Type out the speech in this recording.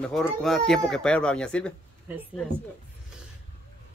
Mejor con tiempo que peor, doña Silvia. Así es.